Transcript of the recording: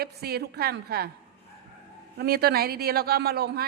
FC ทุกท่านค่ะ เรามีตัวไหนดีๆเราก็เอามาลงให้